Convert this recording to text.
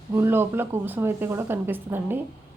గుడి లోపల కుబుసం అయితే కూడా కనిపిస్తుందండి.